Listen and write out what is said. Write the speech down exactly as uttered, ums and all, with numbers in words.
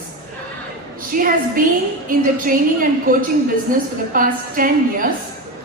She has been in the training and coaching business for the past ten years.